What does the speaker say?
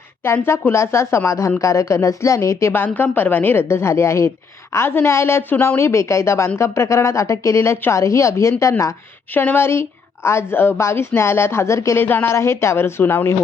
त्यांचा खुलासा समाधानकारक नसल्याने ते बांधकाम परवाने रद्द झाले आहेत. आज न्यायालयात सुनावणी. बेकायदा बांधकाम प्रकरणात अटक केलेल्या चारही अभियंत्यांना शनिवारी आज 22 न्यायालयात हजर केले जाणार आहे. त्यावर सुनावणी.